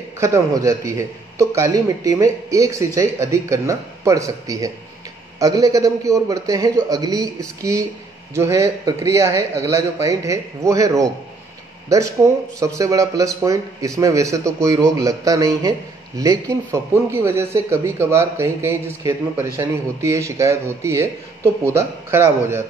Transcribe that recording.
ख़त्म हो जाती है। तो काली मिट्टी में एक सिंचाई अधिक करना पड़ सकती है। अगले कदम की ओर बढ़ते हैं। जो अगली इसकी जो है प्रक्रिया है, अगला जो पॉइंट है वो है रोग। दर्शकों, सबसे बड़ा प्लस पॉइंट, इसमें वैसे तो कोई रोग लगता नहीं है, लेकिन फफूंद की वजह से कभी कभार कहीं कहीं जिस खेत में परेशानी होती है, शिकायत होती है, तो पौधा खराब हो जाता है।